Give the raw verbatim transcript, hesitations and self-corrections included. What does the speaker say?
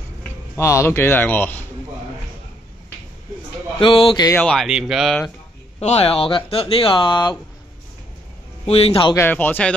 啊，都幾靚喎，都幾有懷念㗎，都係我嘅，都呢個烏蠅頭嘅火車都。